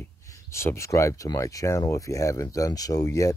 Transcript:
Subscribe to my channel if you haven't done so yet.